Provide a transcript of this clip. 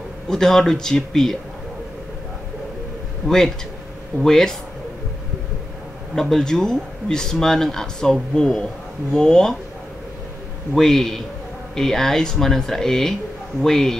ឧទាហរណ៍ដូចជាពាក្យ wait wait W វាស្មើនឹងអក្សរ W W W AI ស្មើនឹងស្រៈ A W។